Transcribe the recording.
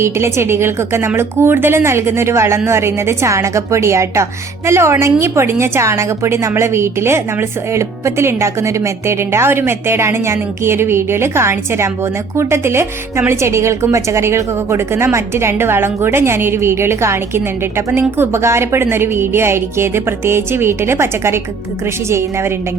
വീട്ടിലെ ചെടികൾക്കൊക്കെ നമ്മൾ കൂടുതലും നൽകുന്ന ഒരു വളം എന്ന് പറയുന്നത് ചാണകപ്പൊടിയാട്ടോ. നല്ല ഉണങ്ങി പൊടിഞ്ഞ ചാണകപ്പൊടി നമ്മളെ വീട്ടിൽ നമ്മൾ എളുപ്പത്തിൽ ഉണ്ടാക്കുന്ന ഒരു മെത്തേഡ് ഉണ്ട്. ആ ഒരു മെത്തേഡാണ് ഞാൻ നിങ്ങൾക്ക് ഈ ഒരു വീഡിയോയിൽ കാണിച്ചു തരാൻ പോകുന്നത്. കൂട്ടത്തിൽ നമ്മൾ ചെടികൾക്കും പച്ചക്കറികൾക്കൊക്കെ കൊടുക്കുന്ന മറ്റ് രണ്ട് വളം കൂടെ ഞാൻ ഈ ഒരു വീഡിയോയിൽ കാണിക്കുന്നുണ്ട് കേട്ടോ. അപ്പോൾ നിങ്ങൾക്ക് ഉപകാരപ്പെടുന്ന ഒരു വീഡിയോ ആയിരിക്കും ഇത്, പ്രത്യേകിച്ച് വീട്ടിൽ പച്ചക്കറി കൃഷി ചെയ്യുന്നവരുണ്ടെങ്കിൽ.